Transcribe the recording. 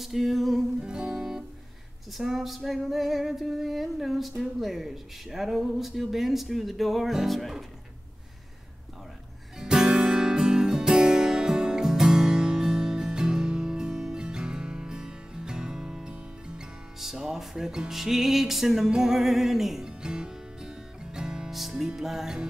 Still, the soft speckled air through the window still glares. Your shadow still bends through the door. That's right. Okay. All right. Soft freckled cheeks in the morning, sleep lying.